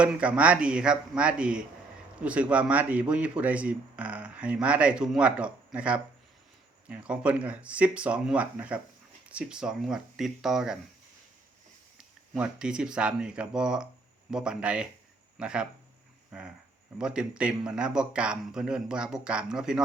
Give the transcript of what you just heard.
นก็มาดีครับ มาดี รู้สึกว่ามาดีบ่มีผู้ใดสิให้มาได้ทุกงวดดอกนะครับ ของเพิ่นก็12งวดนะครับ12งวดติดต่อกัน งวดที่13นี่ก็บ่ปานใดนะครับ บ่เต็มๆอะนะบ่กามเพิ่นเอิ้นว่าบ่กามเนาะพี่น้อง